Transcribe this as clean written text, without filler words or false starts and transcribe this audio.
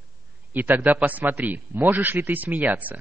И тогда посмотри, можешь ли ты смеяться.